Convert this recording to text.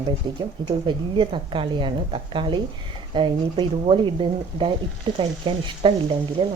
മ്പോഴത്തേക്കും ഇതൊരു വലിയ തക്കാളിയാണ്. തക്കാളി ഇനിയിപ്പോൾ ഇതുപോലെ ഇട്ട് കഴിക്കാൻ ഇഷ്ടമില്ലെങ്കിൽ.